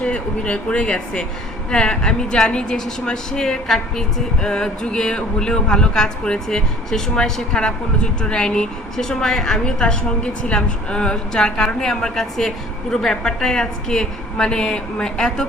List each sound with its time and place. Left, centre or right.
0.0 s speech: left